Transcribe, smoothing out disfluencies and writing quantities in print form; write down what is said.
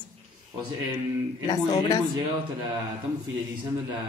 O sea, Las obras. Hemos llegado hasta estamos finalizando la